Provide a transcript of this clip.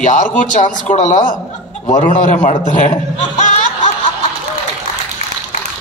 ಯಾರಿಗೂ ಚಾನ್ಸ್ ಕೊಡಲ್ಲ, ವರುಣ್ ಅವರೇ ಮಾಡ್ತಾರೆ.